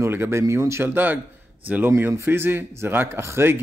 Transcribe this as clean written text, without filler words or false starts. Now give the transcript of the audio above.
לגבי מיון שלדג, זה לא מיון פיזי, זה רק אחרי.